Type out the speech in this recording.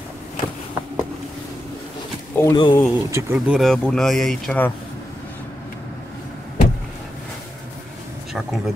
Aoleu, ce căldură bună e aici! Și acum.